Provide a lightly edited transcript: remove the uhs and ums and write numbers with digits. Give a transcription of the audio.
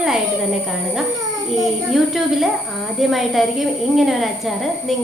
ആയിട്ട് തന്നെ കാണുക. ഈ യൂട്യൂബിൽ ആദ്യമായിട്ടായിരിക്കും ഇങ്ങനെ ഒരു അച്ചാർ.